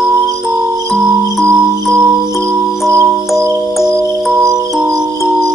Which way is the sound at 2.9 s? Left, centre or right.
Right.